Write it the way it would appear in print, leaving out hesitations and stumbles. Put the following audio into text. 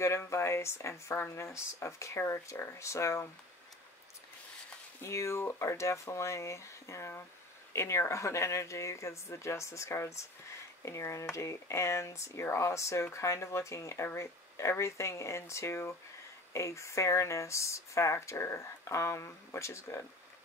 Good advice and firmness of character. So you are definitely, you know, in your own energy, because the Justice card's in your energy, and you're also kind of looking everything into a fairness factor, which is good.